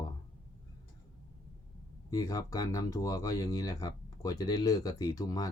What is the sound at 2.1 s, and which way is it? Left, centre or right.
Speech, centre.